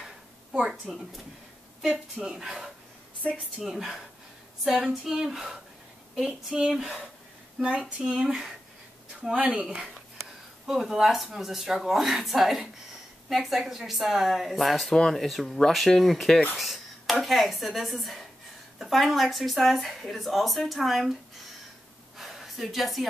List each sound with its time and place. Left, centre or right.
0.0 s a sound: centre
0.9 s speech: centre
2.4 s speech: centre
6.8 s speech: centre
7.8 s speech: centre
10.7 s speech: centre
22.1 s gasp: centre